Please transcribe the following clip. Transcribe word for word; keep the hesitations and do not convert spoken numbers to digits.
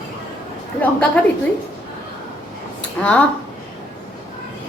লঙ্কা খাবি তুই? আহ।